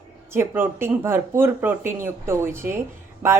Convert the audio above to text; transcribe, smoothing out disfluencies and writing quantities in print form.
જે પ્રોટીન, ભરપૂર પ્રોટીનયુક્ત હોય છે.